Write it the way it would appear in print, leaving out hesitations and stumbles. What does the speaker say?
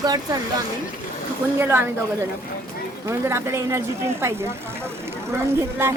गड चढलो आम्ही, थकून गेलो आम्ही दोघं जण, म्हणून जर आपल्याला एनर्जी ड्रिंक पाहिजे म्हणून घेतला आहे.